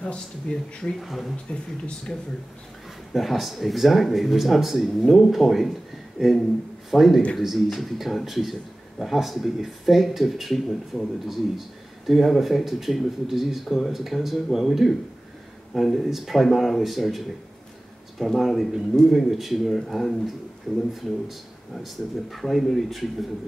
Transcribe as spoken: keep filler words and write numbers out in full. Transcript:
Has to be a treatment if you discover it. There has, exactly. There's absolutely no point in finding a disease if you can't treat it. There has to be effective treatment for the disease. Do we have effective treatment for the disease of colorectal cancer? Well, we do. And it's primarily surgery. It's primarily removing the tumour and the lymph nodes. That's the, the primary treatment of the